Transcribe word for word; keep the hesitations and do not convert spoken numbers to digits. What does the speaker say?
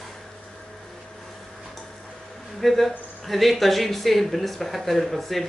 هذا هذا طاجين سهل بالنسبة حتى للعزاب.